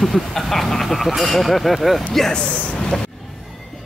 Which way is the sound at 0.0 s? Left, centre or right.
Centre.